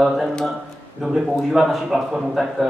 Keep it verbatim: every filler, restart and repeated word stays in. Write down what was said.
ten, kdo bude používat naši platformu, tak.